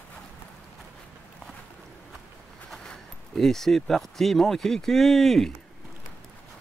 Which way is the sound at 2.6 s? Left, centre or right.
Centre.